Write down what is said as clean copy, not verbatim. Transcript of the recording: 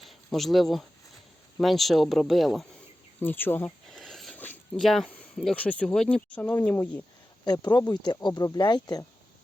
Можливо, менше обробила. Нічого. Я, якщо сьогодні, шановні мої, пробуйте, обробляйте.